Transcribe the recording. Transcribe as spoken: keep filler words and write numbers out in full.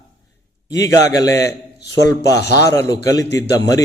ಈಗಾಗಲೇ ಸ್ವಲ್ಪ ಹಾರಲು ಕಲಿತಿದ್ದ ಮರಿ.